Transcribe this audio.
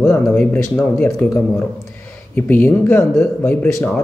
அந்த வைப்ரேஷன் தான் வந்து எர்த்குவேக்காக மாறும். இப்போ எங்கே அந்த வைப்ரேஷன்.